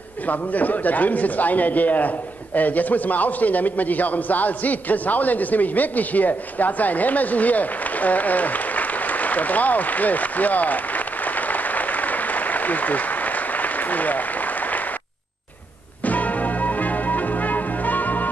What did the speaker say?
Es war wunderschön. Da drüben sitzt einer, der, jetzt musst du mal aufstehen, damit man dich auch im Saal sieht. Chris Howland ist nämlich wirklich hier. Der hat sein Hämmerchen hier. Da drauf, Chris, ja. Richtig. Ja.